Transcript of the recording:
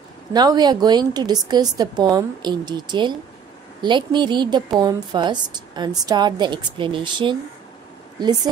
Now we are going to discuss the poem in detail. Let me read the poem first and start the explanation. Listen.